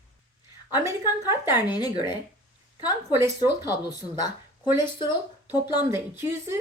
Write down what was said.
Amerikan Kalp Derneği'ne göre kan kolesterol tablosunda kolesterol toplamda 200'ü.